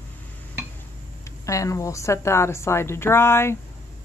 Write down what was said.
And we'll set that aside to dry.